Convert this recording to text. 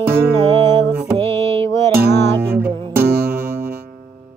And never see what I can bring.